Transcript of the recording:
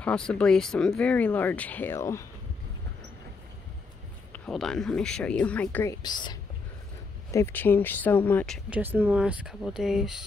Possibly some very large hail. Hold on, let me show you my grapes. They've changed so much just in the last couple days.